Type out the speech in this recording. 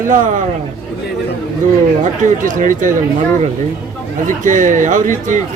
ಎಲ್ಲ ಇದು ಆಕ್ಟಿವಿಟೀಸ್ ನಡೀತಾ ಇದೆ ಮಾಲೂರಲ್ಲಿ. ಅದಕ್ಕೆ ಯಾವ ರೀತಿ?